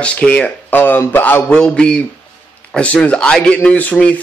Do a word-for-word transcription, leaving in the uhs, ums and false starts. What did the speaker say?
Just can't. Um, but I will be, as soon as I get news from E